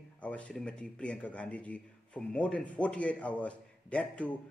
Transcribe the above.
our Srimati Priyanka Gandhi ji for more than 48 hours, that too